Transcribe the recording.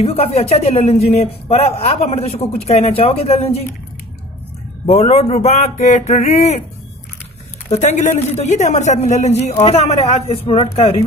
Review काफी अच्छा दिया ललन जी ने। और आप हमारे दर्शकों को कुछ कहना चाहोगे ललन जी? बोलो जुबा केसरी। तो thank you Lalan जी। तो ये थे हमारे साथ में ललन जी और था हमारे आज इस प्रोडक्ट का रिव्यू।